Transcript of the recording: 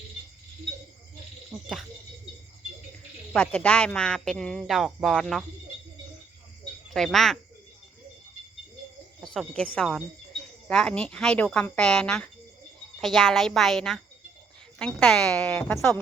นี่จ้ะ กว่าจะได้มาเป็นดอกบอนเนาะ สวยมาก ผสมเกสร แล้วอันนี้ให้ดูคำแปลนะ พญาไร้ใบนะ ตั้งแต่ผสม